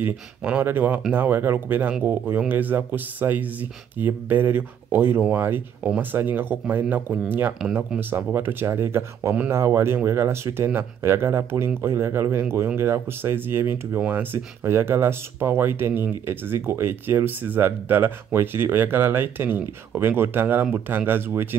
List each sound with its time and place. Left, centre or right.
0.0 s speech: right